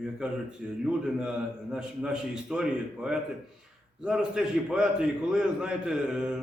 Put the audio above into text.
Як кажуть, люди на нашій історії, поети. Зараз теж є поети, і коли, знаєте,